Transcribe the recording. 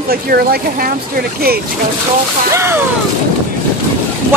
Like you're like a hamster in a cage. You gotta scroll fast.